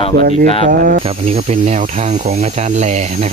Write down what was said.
สวัสดีครับ ครับ อันนี้ก็เป็นแนวทางของอาจารย์แหล่นะครับ